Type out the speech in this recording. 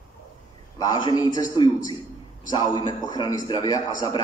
Vážení cestujúci, v záujme ochrany zdravia a zabránenia.